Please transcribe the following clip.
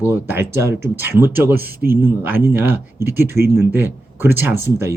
뭐 날짜를 좀 잘못 적을 수도 있는 거 아니냐 이렇게 돼 있는데 그렇지 않습니다.